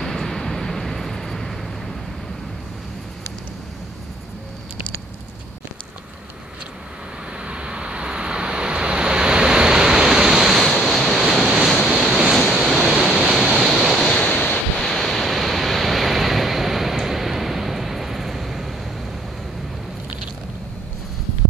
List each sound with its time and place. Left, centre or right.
0.0 s vehicle: centre
7.4 s vehicle: centre
11.9 s waves: centre
14.1 s waves: left
14.8 s waves: centre